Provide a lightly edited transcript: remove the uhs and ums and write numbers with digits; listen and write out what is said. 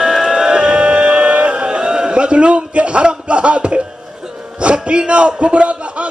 मज़लूम के हरम कहाँ थे, सकीना और कुबरा कहाँ?